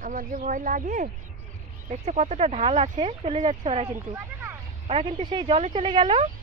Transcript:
আমার যে ভয় লাগে, দেখছো কতটা ঢাল আছে, চলে যাচ্ছে ওরা কিন্তু, ওরা কিন্তু সেই জলে চলে গেল।